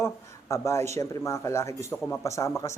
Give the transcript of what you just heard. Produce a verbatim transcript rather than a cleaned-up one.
Abay, syempre mga kalaki, gusto ko mapasama ka sa